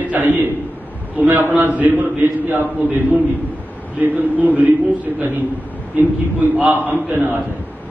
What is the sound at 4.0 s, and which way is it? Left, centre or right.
Speech, right.